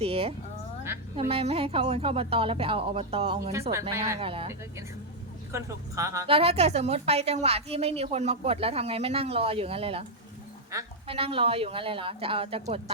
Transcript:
ตี ทำไมไม่ให้เขาโอนเข้าอบตแล้วไปเอาอบตเอาเงินสดไม่ง่ายกันแล้ว คนถูกขอ แล้วถ้าเกิดสมมติไปจังหวะที่ไม่มีคนมากดแล้วทำไงไม่นั่งรออยู่งั้นเลยเหรอ ไม่นั่งรออยู่งั้นเลยเหรอ จะเอาจะกด